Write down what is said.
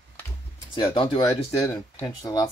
So yeah, don't do what I just did and pinch the last